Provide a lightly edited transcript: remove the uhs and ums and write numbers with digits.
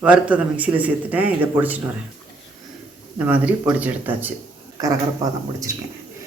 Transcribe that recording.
வறுத்ததை மிக்சியில் சேர்த்துட்டேன். இதை பொடிச்சிட்டு வரேன். இந்த மாதிரி பொடிச்சு எடுத்தாச்சு. கரகரப்பாக தான் பொடிச்சிருக்கேன்.